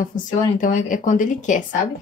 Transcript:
Funciona, então é quando ele quer, sabe?